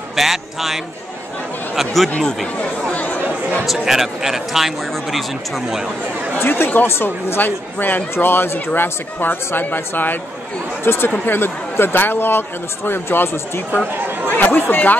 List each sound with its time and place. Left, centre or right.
0.1 s a sound: centre
2.1 s speech: centre
2.9 s chatter: left
3.6 s speech: centre
6.4 s speech: left